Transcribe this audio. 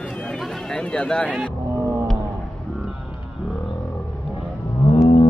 Time ज़्यादा है।